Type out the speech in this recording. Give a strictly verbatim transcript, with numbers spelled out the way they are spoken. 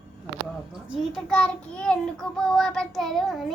జీతగారికి ఎందుకు బువ్వ పెట్టారు అని.